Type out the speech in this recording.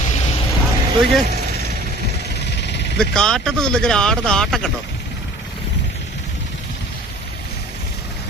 നോക്കിയേ, ഇത് കാറ്റത്ത് നിന്നിങ്ങനെ ആടുന്ന ആട്ടം കണ്ടോ?